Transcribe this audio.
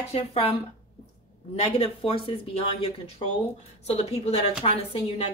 From negative forces beyond your control. So the people that are trying to send you negative